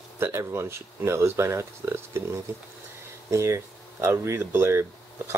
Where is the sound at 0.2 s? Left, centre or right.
Right.